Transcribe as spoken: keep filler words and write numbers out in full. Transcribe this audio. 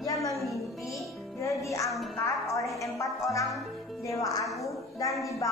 Dia memimpi dia diangkat oleh empat orang dewa agung dan dibawa.